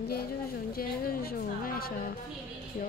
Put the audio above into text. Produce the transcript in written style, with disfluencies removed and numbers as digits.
Nce zuj zus nce zuj zus na, xyov yuav.